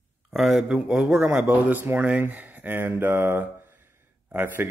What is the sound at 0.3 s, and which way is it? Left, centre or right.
Speech, centre.